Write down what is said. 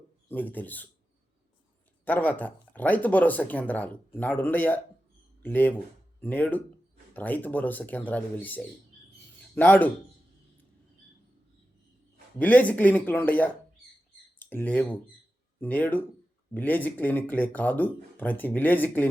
మీకు తెలుసు. తర్వాత రైతు భరోసా కేంద్రాలు నాడుండయా? లేవు. నేడు రైతు భరోసా కేంద్రాలు వెలిశాయి. నాడు విలేజ్ క్లినిక్లు ఉండయా? లేవు. నేడు విలేజ్ క్లినిక్లే కాదు, ప్రతి విలేజ్ క్లినిక్.